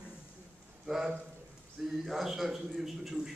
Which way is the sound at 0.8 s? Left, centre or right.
Centre.